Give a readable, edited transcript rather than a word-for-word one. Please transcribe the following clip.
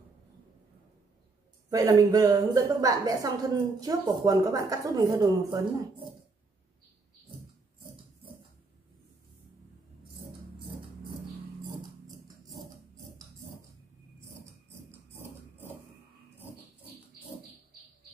Vậy là mình vừa hướng dẫn các bạn vẽ xong thân trước của quần, các bạn cắt giúp mình theo đường phấn này.